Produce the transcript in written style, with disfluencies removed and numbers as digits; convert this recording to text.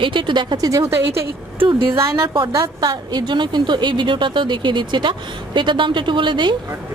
এটা একটু দেখাচ্ছি, যেহেতু এইটা একটু ডিজাইনার পর্দা, তার এর জন্য কিন্তু এই ভিডিওটাতেও দেখিয়ে দিচ্ছি এটা। তো এটার দামটা একটু বলে দিই।